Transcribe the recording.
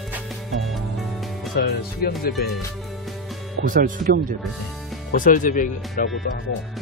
고살 수경재배. 고살 수경재배. 고설재배라고도 하고.